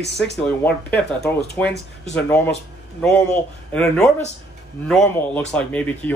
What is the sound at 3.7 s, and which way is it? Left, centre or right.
Speech, centre.